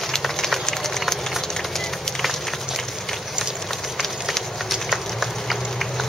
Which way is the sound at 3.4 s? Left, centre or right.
Centre.